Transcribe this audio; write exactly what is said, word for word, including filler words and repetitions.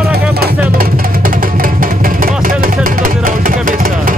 Marcelo. Marcelo cede o lateral de cabeça.